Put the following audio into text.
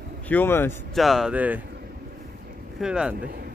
비 오면 진짜 네, 큰일 나는데.